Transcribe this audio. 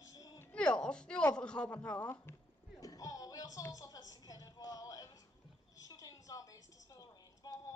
Yes, you love a carpenter. Oh, we are so sophisticated while it was shooting zombies to smithereens.